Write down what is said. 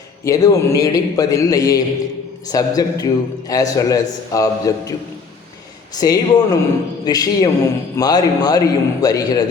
எதுவும் நீடிப்பதில்லையே. Subjective as well as objective. செய்வோனும் விஷயமும் மாறி மாறியும் வருகிறது.